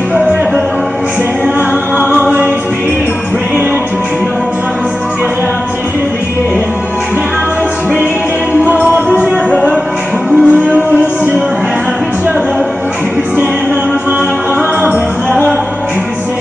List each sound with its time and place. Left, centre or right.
0.1 s music: right
2.1 s music: right
8.6 s music: right
9.2 s music: centre
14.8 s music: right